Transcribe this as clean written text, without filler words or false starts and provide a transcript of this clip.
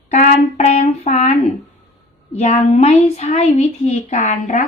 การแปรงฟัน ยังไม่ใช่วิธีการรัก